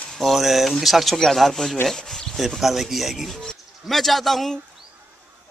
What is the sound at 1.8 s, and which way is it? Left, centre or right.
Rub, centre.